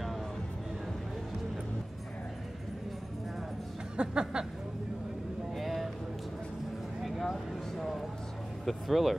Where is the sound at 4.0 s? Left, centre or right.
Centre.